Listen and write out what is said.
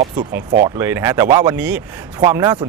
อปสุดของ Ford เลยนะฮะ แต่ว่าวันนี้ความน่าสน